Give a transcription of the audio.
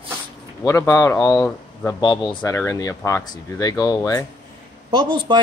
What about all the bubbles that are in the epoxy? Do they go away? Bubbles by